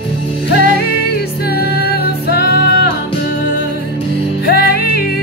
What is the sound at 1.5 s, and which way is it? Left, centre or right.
Music, left.